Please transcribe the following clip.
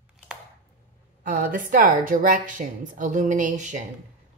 The star, directions, illumination.